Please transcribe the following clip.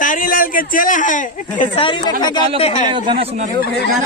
खेसारी लाल के चेला है, खेसारी लेखा गाते हैं। गाना सुना दो।